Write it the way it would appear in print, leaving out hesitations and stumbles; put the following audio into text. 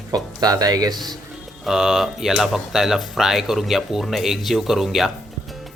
फक्त आता I guess याला फक्त याला फ्राय करून घ्या, पूर्ण एकजीव करून घ्या.